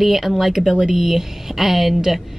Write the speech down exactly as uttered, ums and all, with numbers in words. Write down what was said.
And likability and